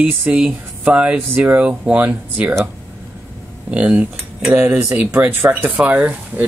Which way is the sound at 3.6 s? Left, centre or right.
Centre.